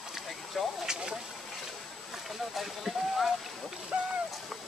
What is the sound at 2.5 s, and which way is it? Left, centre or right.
Speech, centre.